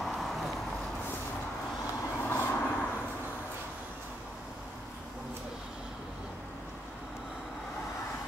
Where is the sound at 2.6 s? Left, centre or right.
Left.